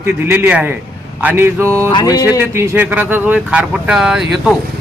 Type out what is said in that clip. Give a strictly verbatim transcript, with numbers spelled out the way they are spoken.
ती दिलेली आहे आणि जो दोनशे ते तीनशे एकराचा जो एक खारपट्टा येतो.